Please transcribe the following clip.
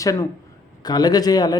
కలగజేయాలని.